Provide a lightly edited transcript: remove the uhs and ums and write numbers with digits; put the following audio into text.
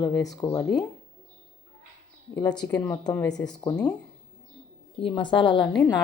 వేసుకోవాలి. ఇలా చికెన్ మొత్తం వేసేసుకొని ఈ మసాలాలన్నీ.